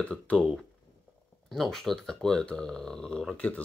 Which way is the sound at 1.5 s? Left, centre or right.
Centre.